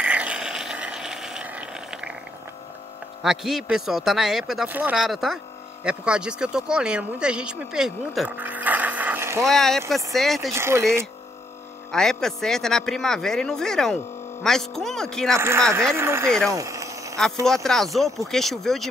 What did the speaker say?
Aqui, pessoal, tá na época da florada, tá? É por causa disso que eu tô colhendo. Muita gente me pergunta qual é a época certa de colher. A época certa é na primavera e no verão. Mas como aqui na primavera e no verão a flor atrasou porque choveu demais.